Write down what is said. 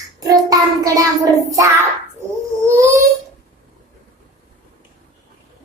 प्रतापगडावर जाऊ.